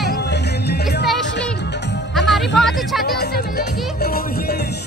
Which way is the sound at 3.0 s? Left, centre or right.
Left.